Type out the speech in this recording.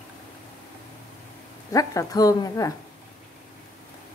Rất là thơm nha các bạn.